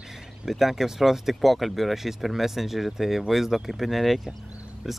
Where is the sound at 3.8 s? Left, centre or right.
Centre.